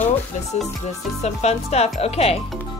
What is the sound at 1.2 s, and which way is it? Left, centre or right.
Speech, left.